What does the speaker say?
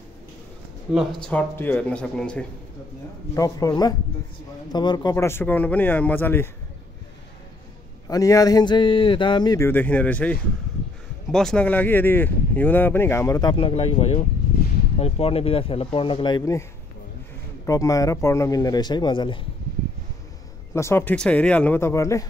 ल छत यो हेर्न सक्नुहुन्छ है टप फ्लोरमा। तपाईँहरू कपडा सुकाउनु पनि यहाँ मजाले। अनि यहाँदेखि चाहिँ दामी भ्यू देखिने रहेछ है। बस्नको लागि यदि हिउँदमा पनि घामहरू ताप्नको लागि भयो, अनि पढ्ने विद्यार्थीहरूलाई पढ्नको लागि पनि टपमा आएर पढ्न मिल्ने रहेछ है मजाले। ल सब ठिक छ, हेरिहाल्नुभयो तपाईँहरूले।